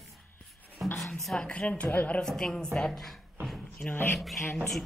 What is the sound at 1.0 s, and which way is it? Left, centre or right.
Speech, centre.